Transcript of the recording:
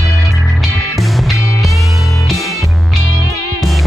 (no speech)